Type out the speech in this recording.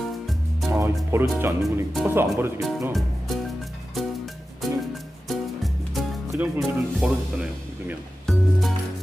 아, 이거 벌어지지 않는구나. 커서 안 벌어지겠구나. 그냥 굴들은 벌어지잖아요, 익으면.